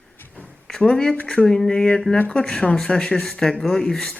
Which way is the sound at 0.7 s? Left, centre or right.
Centre.